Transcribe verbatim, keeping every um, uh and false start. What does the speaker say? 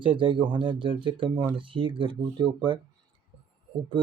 जागी होण्यास, जळजळ कमी होण्यास ही घरगुती उपाय उपयोग.